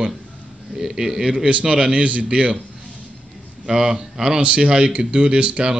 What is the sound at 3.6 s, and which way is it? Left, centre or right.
Speech, right.